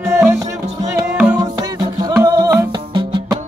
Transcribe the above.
لا شفت غير ونسيتك خلاص.